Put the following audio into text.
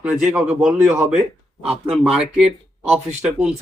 আপনার যে কাউকে বললেই হবে আপনার মার্কেট অফিসটা কোন।